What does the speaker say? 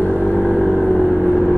(no speech)